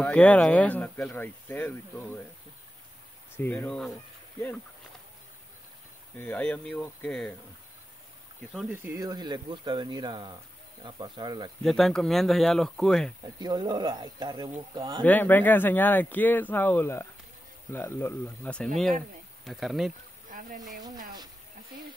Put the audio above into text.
¿Qué era eso? En aquel raicero y todo eso. Sí. Pero bien, hay amigos que son decididos y les gusta venir a pasarla aquí. Ya están comiendo ya los cujes. El tío Lolo ahí está rebuscando. Venga a enseñar aquí esa la semilla, la carnita. Ábrele una así.